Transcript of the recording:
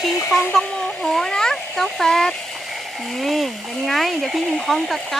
คิงคองต้องโมโหนะ เจ้าแฝด นี่เป็นไง เดี๋ยวพี่คิงคองจัดกา